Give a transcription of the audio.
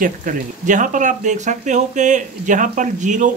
Check करेंगे। जहां पर आप देख सकते हो कि जहां पर 0